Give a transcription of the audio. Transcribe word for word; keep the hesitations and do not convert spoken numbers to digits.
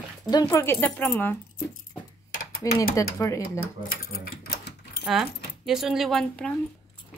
Don't forget the pram, ah. We need that for Ella. Ah? Just only one pram?